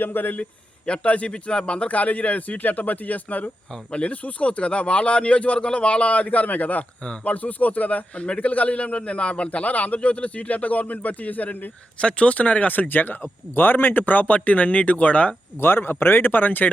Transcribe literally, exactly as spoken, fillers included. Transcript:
గారు వెళ్ళి ఎట్టా చూపించిన బందర్ కాలేజీ సీట్లు ఎట్టా భర్తీ చేస్తున్నారు? అవును. వాళ్ళు వెళ్ళి చూసుకోవచ్చు కదా, వాళ్ళ నియోజకవర్గంలో వాళ్ళ అధికారమే కదా, ఆ. వాళ్ళు చూసుకోవచ్చు కదా. మరి మెడికల్ కాలేజీలో నేను వాళ్ళు తెల్లారి ఆంధ్రజ్యోతిలో సీట్లు ఎట్టా గవర్నమెంట్ భర్తీ చేశారండి? సార్ చూస్తున్నారు అసలు జగ గవర్నమెంట్ ప్రాపర్టీని అన్నిటి కూడా గవర్న ప్రైవేట్ పరం చేయడం.